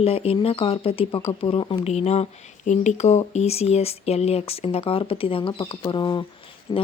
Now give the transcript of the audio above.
என்ன கார் பற்றி பார்க்க போகிறோம் அப்படின்னா, indigo ECS LX இந்த கார் பற்றி தாங்க பார்க்க போகிறோம். இந்த